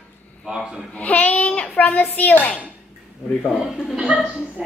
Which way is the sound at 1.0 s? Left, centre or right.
Left.